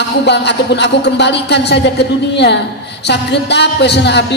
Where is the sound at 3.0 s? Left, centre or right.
Left.